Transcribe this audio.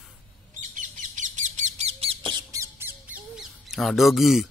हाँ डॉगी।